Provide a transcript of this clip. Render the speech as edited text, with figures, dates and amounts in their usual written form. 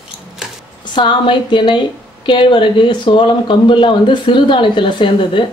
சாமை, திணை, கேழ்வரகு, சோளம், கம்புலாம் வந்து சிறுதானியத்தில் சேர்ந்தது.